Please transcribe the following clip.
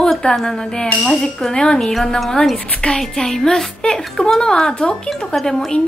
ウォーターなので、マジックのようにいろんなものに使えちゃいます。で、拭くものは雑巾とかでもいいん